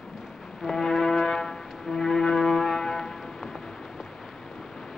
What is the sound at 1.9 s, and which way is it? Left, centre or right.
Music, centre.